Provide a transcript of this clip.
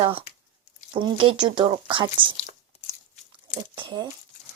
뭉개주도록 하지. 이렇게.